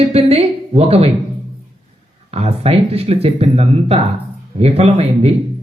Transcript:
చెప్పింది ఒకవైపు. ఆ సైంటిస్టులు చెప్పిందంతా విఫలమైంది.